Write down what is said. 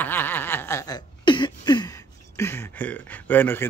Bueno, gente.